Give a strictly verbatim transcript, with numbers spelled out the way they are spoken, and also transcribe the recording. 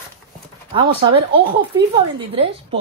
Vamos a ver, ojo, FIFA veintitrés.